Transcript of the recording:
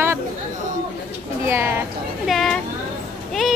Banget. Ini dia. Udah. Yeay.